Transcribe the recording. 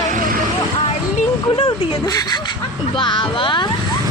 আর লিঙ্কগুলোও দিয়ে দেবো। বাবা।